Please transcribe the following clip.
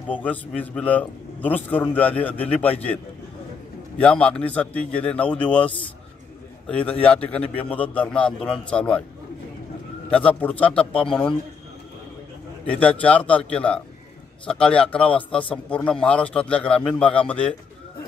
Bogus वीज बिलं दुरुस्त करून दिली पाहिजेत या मागणीसाठी गेले 9 दिवस या ठिकाणी बेमुदत धरणं आंदोलन चालू आहे. त्याचा पुढचा टप्पा म्हणून येत्या 4 तारखेला सकाळी 11 वाजता संपूर्ण महाराष्ट्रातल्या ग्रामीण भागामध्ये.